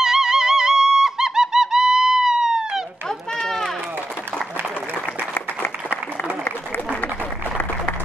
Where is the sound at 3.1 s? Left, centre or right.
Centre.